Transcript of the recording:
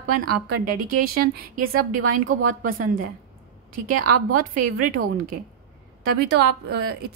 आपका डेडिकेशन, ये सब डिवाइन को बहुत पसंद है, ठीक है। आप बहुत फेवरेट हो उनके, तभी तो आप।